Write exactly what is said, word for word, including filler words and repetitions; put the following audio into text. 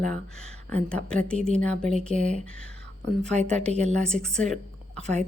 ಅಂತ. ಪ್ರತಿದಿನ ಬೆಳಗ್ಗೆ ಒಂದು ಫೈವ್ ತರ್ಟಿಗೆಲ್ಲ, ಸಿಕ್ಸ್ ಫೈವ್.